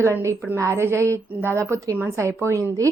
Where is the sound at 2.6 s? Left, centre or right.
Right.